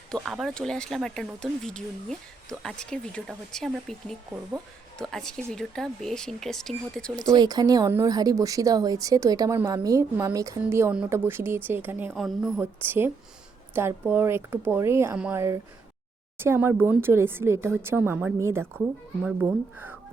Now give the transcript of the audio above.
তো আবারও চলে আসলাম একটা নতুন ভিডিও নিয়ে। তো আজকের ভিডিওটা হচ্ছে আমরা পিকনিক করব। তো আজকের ভিডিওটা বেশ ইন্টারেস্টিং হতে চলেছে। তো এখানে অন্নর হাঁড়ি বসিয়ে দেওয়া হয়েছে। তো এটা আমার মামি মামি এখান দিয়ে অন্নটা বসিয়ে দিয়েছে, এখানে অন্ন হচ্ছে। তারপর একটু পরে আমার বোন চলে এসেছিলো। এটা হচ্ছে আমার মামার মেয়ে, দেখো আমার বোন।